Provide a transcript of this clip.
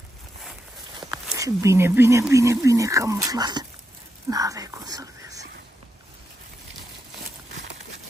Și bine, bine, bine, bine camuflat. N-aveai cum să-l vezi.